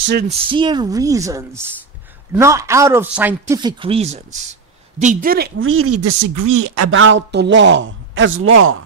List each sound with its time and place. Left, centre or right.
0.0 s speech: right
0.3 s speech: centre; by 6.9 s right
6.9 s a man's voice: right